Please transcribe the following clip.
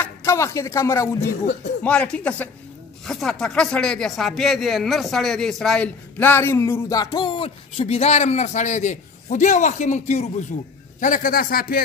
دقه وخت کې د کمره ولوېږو. ما له ټیک ده، ښه تکړه سړی دی، ساپی دی، نر سړی دی، اسرائیل پلار یې هم نرو، دا ټول صوبیدار هم نر سړی دی، خو دې وخت کې موږ تېر وبسو چې لکه دا ساپی.